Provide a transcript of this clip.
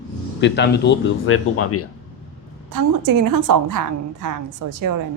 ติดตาม YouTube หรือ Facebook มาพี่อะ ทั้งจริงๆทั้งสองทางโซเชียลเลย